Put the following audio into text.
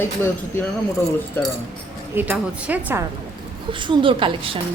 এগুলো হচ্ছে 3 আনা, মোটাগুলো হচ্ছে 4 আনা। এটা হচ্ছে 4 আনা। খুব সুন্দর কালেকশন।